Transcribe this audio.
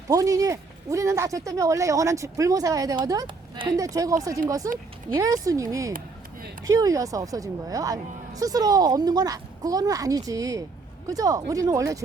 본인이 우리는 다 죄 때문에 원래 영원한 불못에 가야 되거든. 근데 죄가 없어진 것은 예수님이 피 흘려서 없어진 거예요. 아니, 스스로 없는 건 그거는 아니지. 그죠? 우리는 원래.